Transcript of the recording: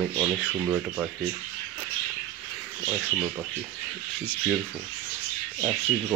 অনেক সুন্দর একটা পাখি, অনেক সুন্দর পাখি। It's beautiful, absolutely.